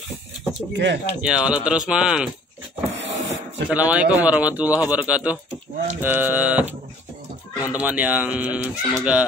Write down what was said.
Oke. Ya, walau terus, Mang. Assalamualaikum warahmatullahi wabarakatuh. Teman-teman yang semoga.